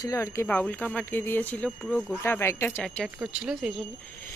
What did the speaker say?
আর কি বাবুল কাম আটকে দিয়েছিল, পুরো গোটা ব্যাগটা চ্যাট চ্যাট করছিল, সেই জন্য।